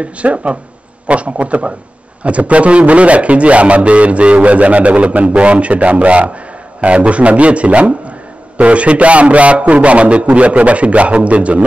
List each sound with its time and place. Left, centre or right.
0.0 s a man's voice: right